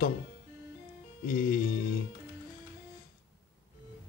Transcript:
Y.